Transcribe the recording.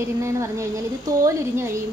വരുന്നതെന്ന് പറഞ്ഞു കഴിഞ്ഞാൽ ഇത് തോലുരിഞ്ഞ് കഴിയുമ്പോൾ.